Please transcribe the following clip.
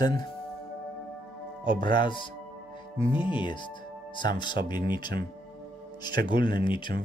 Ten obraz nie jest sam w sobie niczym szczególnym, niczym.